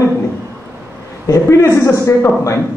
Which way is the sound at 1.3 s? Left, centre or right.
Left.